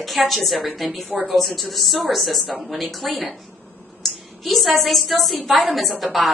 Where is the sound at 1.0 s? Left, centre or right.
Right.